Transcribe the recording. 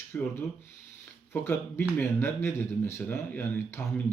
Çıkıyordu. Fakat bilmeyenler ne dedi mesela? Yani tahmin.